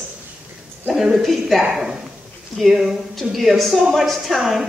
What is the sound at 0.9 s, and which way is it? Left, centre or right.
A woman's voice, centre.